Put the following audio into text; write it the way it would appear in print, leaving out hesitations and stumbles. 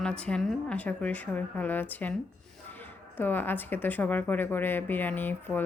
আছেন? আশা করি সবাই ভালো আছেন। তো আজকে তো সবার ঘরে ঘরে বিরিয়ানি, ফল।